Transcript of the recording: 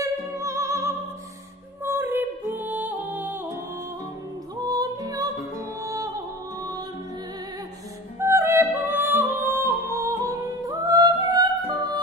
Moribondo mio core, moribondo mio.